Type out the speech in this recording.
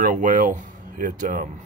Real well. It